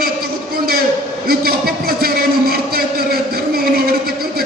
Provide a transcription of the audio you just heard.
ತೆಗೆದುಕೊಂಡು ಇವತ್ತು ಅಪಪ್ರಚಾರವನ್ನು ಮಾಡ್ತಾ ಇದ್ದಾರೆ. ಧರ್ಮವನ್ನು ಹೊಡಿತಕ್ಕಂಥ.